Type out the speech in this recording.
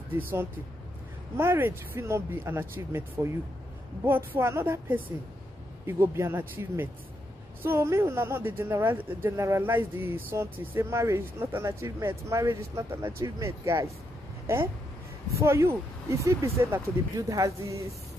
The something. Marriage fit not be an achievement for you, but for another person, e go be an achievement. So make una not dey generalize the something, say marriage is not an achievement, marriage is not an achievement, guys. Eh? For you, e fit be say na to dey build houses.